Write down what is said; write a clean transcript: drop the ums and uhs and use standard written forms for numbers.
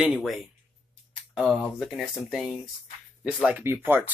Anyway, I was looking at some things. This is like be part